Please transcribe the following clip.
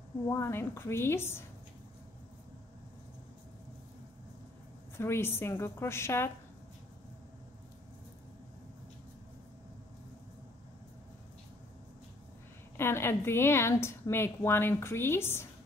1 increase, 3 single crochet, and at the end make 1 increase.